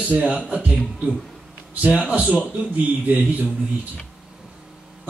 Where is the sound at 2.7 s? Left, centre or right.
Right.